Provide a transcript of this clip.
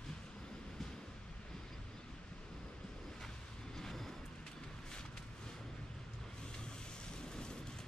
(no speech)